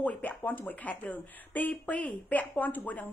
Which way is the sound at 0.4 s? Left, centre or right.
Left.